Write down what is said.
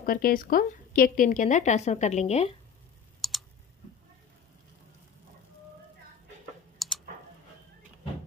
करके इसको cake tin के अंदर ट्रांसफ़र कर लेंगे।